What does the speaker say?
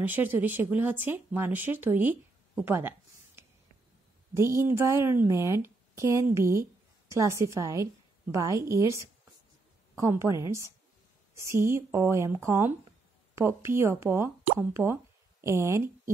মানুষের তৈরি, সেগুলো হচ্ছে মানুষের তৈরি উপাদান। The environment can be classified by its components. C O M com, P O P compo, N.